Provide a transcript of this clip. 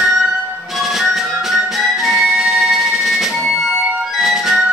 (no speech)